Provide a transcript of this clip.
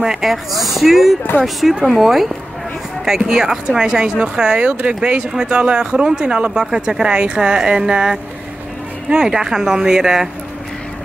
Echt super, super mooi. Kijk, hier achter mij zijn ze nog heel druk bezig met alle grond in alle bakken te krijgen. En ja, daar gaan dan weer.